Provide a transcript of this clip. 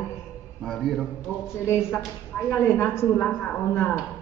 Malie lava. Ou te le satisfaia lena tulaga ona.